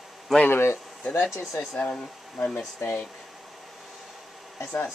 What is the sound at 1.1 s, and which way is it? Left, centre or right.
Speech, left.